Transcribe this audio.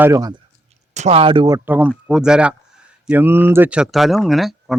അങ്ങനെ പാട്, ഒട്ടകം, കുതിര എന്ത് ചത്താലും ഇങ്ങനെ.